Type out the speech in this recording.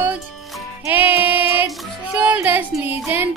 Head, shoulders, knees and